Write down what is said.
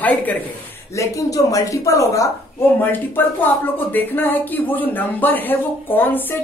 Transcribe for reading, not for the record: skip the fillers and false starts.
करके। लेकिन जो मल्टीपल होगा वो मल्टीपल को आप लोग को देखना है कि वो जो नंबर है वो कौन से।